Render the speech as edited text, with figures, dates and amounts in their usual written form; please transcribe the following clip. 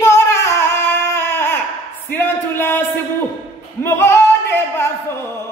Bɔra Sirantula Segu, mɔgɔ de b'a fɔ.